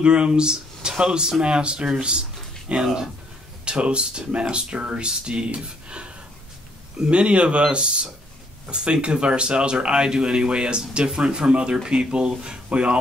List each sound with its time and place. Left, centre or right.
0.0 s speech: right